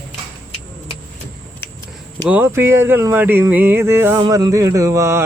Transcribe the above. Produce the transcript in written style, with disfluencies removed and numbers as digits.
கோபியர்கள் மடி மீது அமர்ந்திடுவான்.